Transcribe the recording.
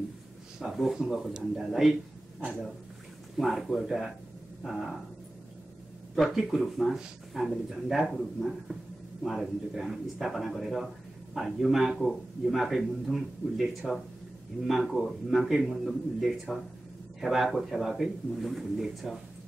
बोक्नुभएको झन्डालाई आज उहाँहरूको एउटा प्रतीकको रूपमा हामीले झन्डाको रूपमा उहाँलाई जुन चाहिँ हामीले स्थापना गरेर युमाको युमाकै मुन्धुम उल्लेख छ, हिम्माङको हिम्माङकै मुन्धुम उल्लेख छ, थेवाको थेवाकै मुन्धुम उल्लेख छ।